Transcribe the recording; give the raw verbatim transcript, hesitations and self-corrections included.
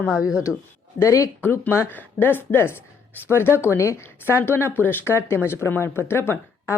આવ્યું હતું. દરેક ગ્રુપમાં દસ દસ સ્પર્ધકોને સાંત્વના પુરસ્કાર તેમજ પ્રમાણપત્ર પણ.